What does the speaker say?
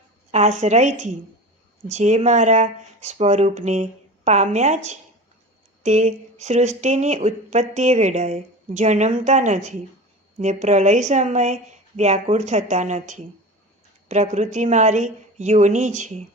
આશ્રયથી જે મારા સ્વરૂપને પામ્યા છે તે સૃષ્ટિની ઉત્પત્તિ વેળાએ જન્મતા નથી ને પ્રલય સમયે વ્યાકુળ થતા નથી. પ્રકૃતિ મારી યોનિ છે.